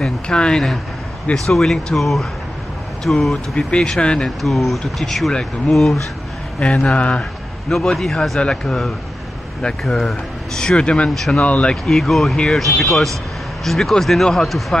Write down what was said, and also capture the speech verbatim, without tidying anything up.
And kind, and they're so willing to to to be patient and to to teach you like the moves. And uh, nobody has a, like a like a sheer dimensional like ego here just because just because they know how to fight.